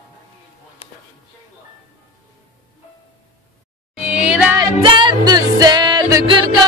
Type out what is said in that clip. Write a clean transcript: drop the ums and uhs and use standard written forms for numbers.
That death said the good.